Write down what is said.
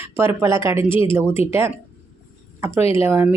பருப்பெல்லாம் கடைஞ்சி இதில் ஊற்றிட்டேன். அப்புறம் இதில்.